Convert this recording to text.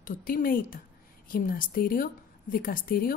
Το τι με ήτα. Γυμναστήριο, δικαστήριο.